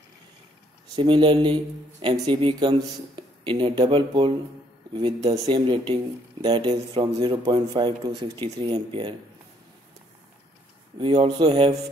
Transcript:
Similarly, MCB comes in a double pole with the same rating, that is from 0.5 to 63 ampere. We also have